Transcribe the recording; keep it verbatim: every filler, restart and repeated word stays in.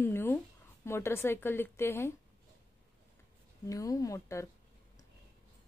New motorcycle लिखते हैं, new motor.